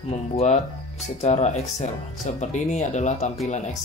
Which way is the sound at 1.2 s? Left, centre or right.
Left.